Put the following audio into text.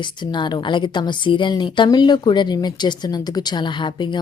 ఇస్తున్నారు. అలాగే తమ సీరియల్ ని తమిళ్లో కూడా రీమేక్ చేస్తున్నందుకు చాలా హ్యాపీగా.